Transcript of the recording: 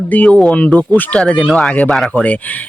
দিয়ে অন্ডকোষটারে যেন আগে বার করে।